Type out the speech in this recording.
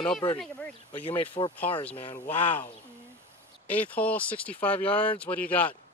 No birdie. Make a birdie. But you made 4 pars, man. Wow. Eighth hole, 65 yards. What do you got?